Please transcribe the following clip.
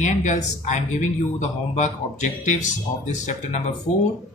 And girls, I am giving you the homework objectives of this chapter number 4.